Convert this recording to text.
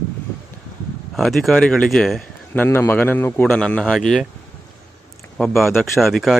ಅಧಿಕಾರಿಗಳಿಗೆ ನನ್ನ ಮಗನನ್ನು ಕೂಡ ನನ್ನ ಹಾಗೆಯೇ ಒಬ್ಬ ದಕ್ಷ ಅಧಿಕಾರಿ.